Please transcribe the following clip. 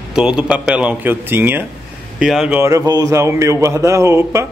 Todo o papelão que eu tinha. E agora eu vou usar o meu guarda-roupa.